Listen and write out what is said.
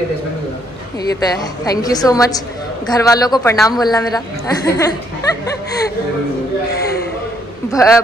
ये तो है। Thank you so much. घर वालों को प्रणाम बोलना मेरा।